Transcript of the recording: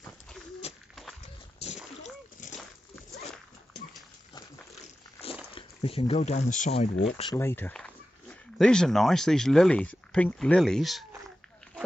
We can go down the sidewalks later. These are nice, these lilies, pink lilies.